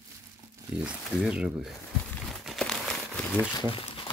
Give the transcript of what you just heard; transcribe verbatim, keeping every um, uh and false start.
Есть две живых. Здесь что?